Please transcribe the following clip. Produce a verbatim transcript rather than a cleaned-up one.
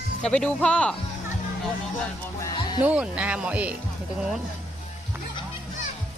เดี๋ยวไปดูพ่อ นู่นนะคะหมอเอกอยู่ตรงนู้น